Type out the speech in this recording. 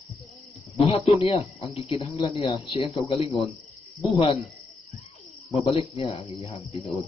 Buhaton niya ang gikinahanglan niya sa iyang kaugalingon, buhan mabalik niya ang iyang tinuod.